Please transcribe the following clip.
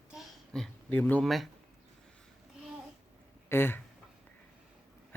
นี่ดื่มนมไหม เออ